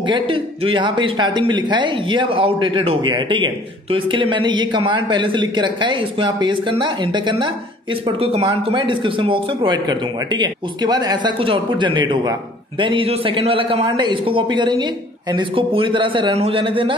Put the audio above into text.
Gate जो यहाँ पे स्टार्टिंग में लिखा है ये अब आउटडेटेड हो गया है, ठीक है। तो इसके लिए मैंने ये कमांड पहले से लिख के रखा है, इसको यहाँ पेस्ट करना, एंटर करना। इस पर्टिकुलर कमांड को मैं डिस्क्रिप्शन बॉक्स में प्रोवाइड कर दूंगा, ठीक है। उसके बाद ऐसा कुछ आउटपुट जनरेट होगा। Then ये जो सेकंड वाला कमांड है इसको कॉपी करेंगे एंड इसको पूरी तरह से रन हो जाने देना।